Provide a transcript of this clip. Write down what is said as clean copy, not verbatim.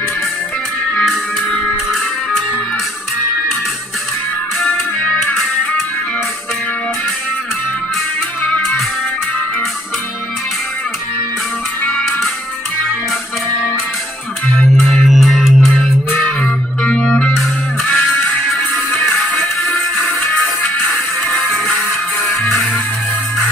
(no speech)